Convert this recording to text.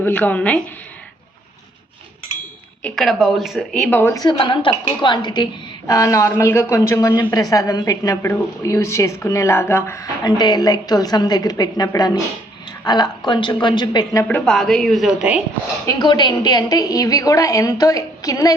అవైలబుల్గా ఉన్నాయి. ఇక్కడ బౌల్స్, ఈ బౌల్స్ మనం తక్కువ క్వాంటిటీ నార్మల్గా కొంచెం కొంచెం ప్రసాదం పెట్టినప్పుడు యూజ్ చేసుకునేలాగా, అంటే లైక్ తులసం దగ్గర పెట్టినప్పుడు అని అలా కొంచెం కొంచెం పెట్టినప్పుడు బాగా యూజ్ అవుతాయి. ఇంకోటి ఏంటి అంటే ఇవి కూడా ఎంతో కింద.